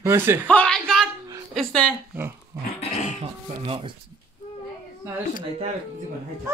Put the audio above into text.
Where is it? Oh my God! It's there. Oh, not. না, না, এটা আর জীবন হইতে।